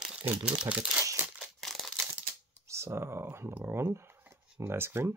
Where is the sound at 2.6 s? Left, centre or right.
Right.